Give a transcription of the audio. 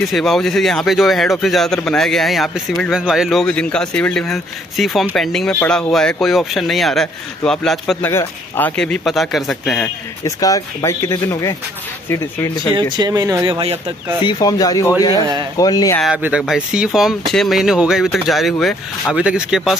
सेवा हो। जैसे यहाँ पे जो हेड ऑफिस ज़्यादातर बनाया गया है, यहाँ पे सिविल डिफेंस वाले लोग जिनका civil defence C form pending में पड़ा हुआ है, कोई ऑप्शन नहीं आ रहा है, तो आप लाजपत नगर आके भी पता कर सकते हैं। इसका भाई कितने दिन हो गए सिविल डिफेंस के? 6 महीने हो गए भाई, अब तक का सी फॉर्म जारी हो गया है, कॉल नहीं आया अभी तक भाई। सी फॉर्म 6 महीने हो गए अभी तक जारी हुए, अभी तक इसके पास।